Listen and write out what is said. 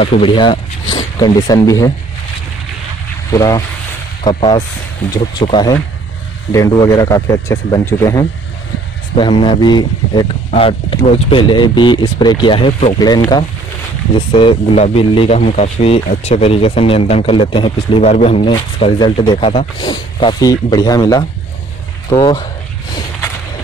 काफ़ी बढ़िया कंडीशन भी है, पूरा कपास झुक चुका है, डेंडू वगैरह काफ़ी अच्छे से बन चुके हैं। इस पर हमने अभी एक 8 रोज पहले भी स्प्रे किया है प्रोक्लेन का, जिससे गुलाबी इल्ली का हम काफ़ी अच्छे तरीके से नियंत्रण कर लेते हैं। पिछली बार भी हमने इसका रिज़ल्ट देखा था, काफ़ी बढ़िया मिला। तो।